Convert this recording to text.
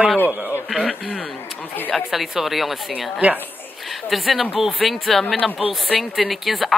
Je horen? Of, Ik zal iets over de jongens zingen, hè? Ja. Er zijn een boel vinkten, met een boel zinkt en ik ken ze.